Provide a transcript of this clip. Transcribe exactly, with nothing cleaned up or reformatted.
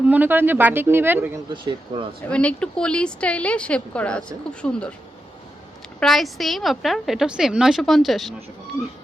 মনে করেন যে বাটিক নেবেন, কিন্তু উপরে কিন্তু শেপ করা আছে। মানে একটু কলি স্টাইলে শেপ করা আছে, খুব সুন্দর। প্রাইস সেম আপনার, এটাও সেম নয়শো পঞ্চাশ। নয়শো পঞ্চাশ।